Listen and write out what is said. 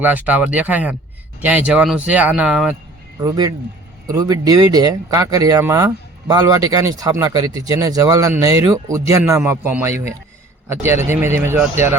Glass tower દેખાય છે ને, ત્યાંય જવાનું છે. આના રૂબી ડેવિડે કાંકરિયામાં બાલવાટિકાની સ્થાપના કરી હતી, જેને જવાહરલાલ નહેરુ ઉદ્યાન નામ આપવામાં આવ્યું છે. અત્યારે ધીમે ધીમે જો અત્યારે.